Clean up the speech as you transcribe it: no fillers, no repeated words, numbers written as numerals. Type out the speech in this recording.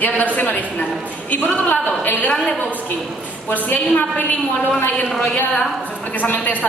En versión original. Y por otro lado, El Gran Lebowski. Pues si hay una peli molona y enrollada, pues es precisamente esta.